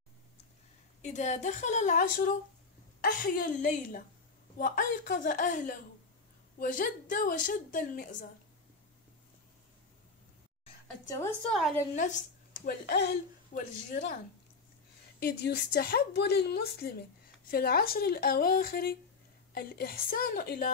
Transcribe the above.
إذا دخل العشر أحيا الليل وأيقظ أهله وجد وشد المئزر. التوسع على النفس والأهل والجيران، إذ يستحب للمسلم في العشر الأواخر الإحسان إلى.